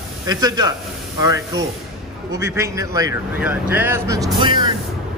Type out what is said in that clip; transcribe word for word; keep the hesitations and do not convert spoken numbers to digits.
It's a duck. All right, cool. We'll be painting it later. We got Jasmine's clearing.